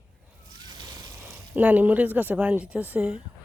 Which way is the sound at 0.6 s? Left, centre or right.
Right.